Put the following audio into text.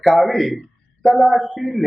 તલાશી.